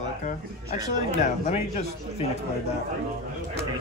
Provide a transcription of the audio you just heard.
Actually, no. Let me just Phoenix Blade that.